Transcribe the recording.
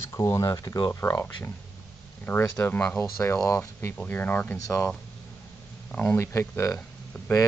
Cool enough to go up for auction. The rest of them I wholesale off to people here in Arkansas. I only pick the best.